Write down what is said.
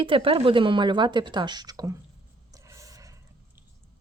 І тепер будемо малювати пташечку.